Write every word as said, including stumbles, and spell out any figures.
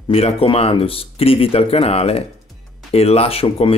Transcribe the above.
Mi raccomando, iscriviti al canale e lascia un commento.